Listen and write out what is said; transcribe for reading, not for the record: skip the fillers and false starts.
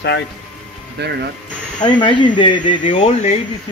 Side. Better not. I imagine the old ladies.